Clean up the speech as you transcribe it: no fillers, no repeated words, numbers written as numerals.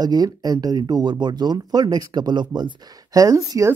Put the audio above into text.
again enter into overbought zone for next couple of months. Hence, yes,